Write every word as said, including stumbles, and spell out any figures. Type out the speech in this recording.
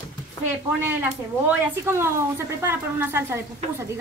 Se pone la cebolla, así como se prepara para una salsa de pupusas, digamos.